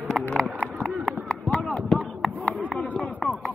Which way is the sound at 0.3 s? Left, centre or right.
Centre.